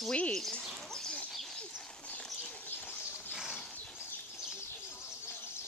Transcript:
Sweet.